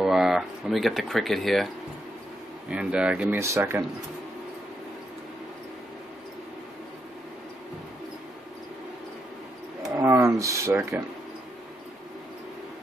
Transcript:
Let me get the Cricut here, and give me a second. One second.